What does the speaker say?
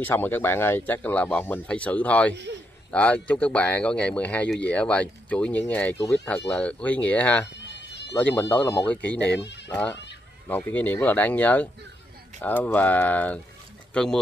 Xong rồi các bạn ơi, chắc là bọn mình phải xử thôi. Đó, chúc các bạn có ngày 12 vui vẻ và chuỗi những ngày Covid thật là có ý nghĩa ha. Đối với mình đó là một cái kỷ niệm đó, một cái kỷ niệm rất là đáng nhớ. Đó, và cơn mưa.